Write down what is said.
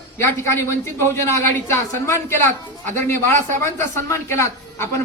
या ठिकाणी वंचित बहुजन आघाडीचा सन्मान केलात, आदरणीय बाळासाहेबांचा सन्मान केलात आपण.